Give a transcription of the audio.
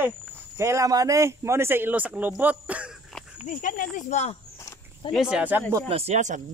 Kailan man eh, mao ni sa ilo sa lubot. Bis kan na bis ba? Kaya siya sagbot na siya, sagbot.